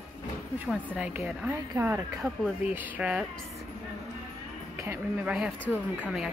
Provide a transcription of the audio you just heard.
Which ones did I get? I got a couple of these straps. Can't remember. I have two of them coming. I